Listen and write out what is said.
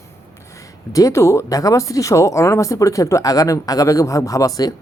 যেহেতু ঢাকা ভার্সিটি সহ অন্যান্য ভার্সিটির পরীক্ষা একটু আগাবেগে ভাব আছে।